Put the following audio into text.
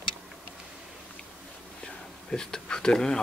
자, 패스트푸드를.